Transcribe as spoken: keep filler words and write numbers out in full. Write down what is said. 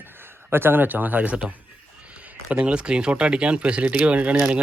വെച്ചങ്ങനെ വെച്ചോ, അങ്ങനെ സാരീസ് കേട്ടോ. അപ്പോൾ നിങ്ങൾ സ്ക്രീൻഷോട്ട് അടിക്കാൻ ഫെസിലിറ്റിക്ക് വേണ്ടിയിട്ടാണ് ഞാൻ.